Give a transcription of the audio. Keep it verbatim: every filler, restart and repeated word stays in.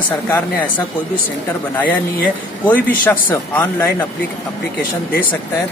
सरकार ने ऐसा कोई भी सेंटर बनाया नहीं है। कोई भी शख्स ऑनलाइन एप्लीकेशन दे सकता है।